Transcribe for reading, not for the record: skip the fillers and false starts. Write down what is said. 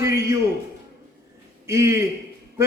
Матір'ю і.